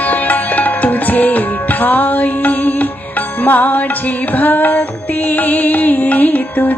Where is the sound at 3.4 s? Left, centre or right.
Left.